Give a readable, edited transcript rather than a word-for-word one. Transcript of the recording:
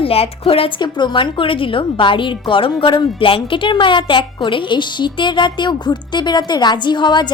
ল্যাদখোর আজকে প্রমাণ করে দিল বাড়ির গরম গরম ব্ল্যাঙ্কেটের মায়া ত্যাগ করে এই শীতের রাতেও ঘুরতে বেড়াতে রাজি হওয়া।